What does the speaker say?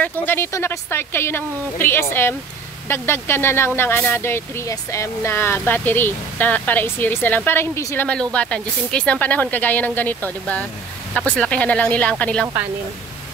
Kung ganito naka-start kayo ng 3SM, dagdag ka na lang ng another 3SM na battery para i-series na lang para hindi sila malubatan just in case ng panahon kagaya ng ganito, di ba? Tapos lakihan na lang nila ang kanilang panel.